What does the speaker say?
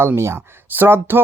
Mia. শ্রাদ্ধ।